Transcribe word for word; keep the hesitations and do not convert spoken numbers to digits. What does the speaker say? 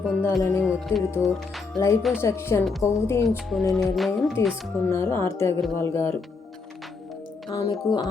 పొందాలనే ఒత్తిడితో లైపోసక్షన్, కొవ్వు తీయించుకునే నిర్ణయం తీసుకున్నారు ఆర్తి అగర్వాల్ గారు. ఆమెకు.